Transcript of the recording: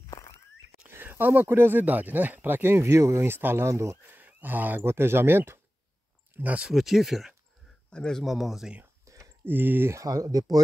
Há uma curiosidade, né? Para quem viu eu instalando a gotejamento nas frutíferas, a mesma mãozinha. E depois.